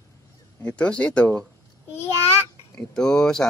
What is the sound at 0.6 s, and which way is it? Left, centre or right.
Speech, centre.